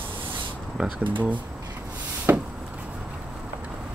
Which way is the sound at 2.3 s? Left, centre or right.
Right.